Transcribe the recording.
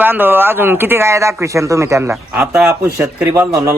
बांधव, अजून किती गाय दाखविशान तुम्ही त्यांना? आता आपण शेतकरी बांधवांना.